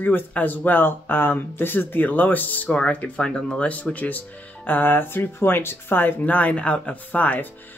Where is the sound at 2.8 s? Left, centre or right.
Left.